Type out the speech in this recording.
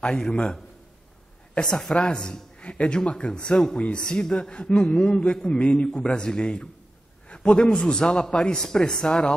A irmã. Essa frase é de uma canção conhecida no mundo ecumênico brasileiro. Podemos usá-la para expressar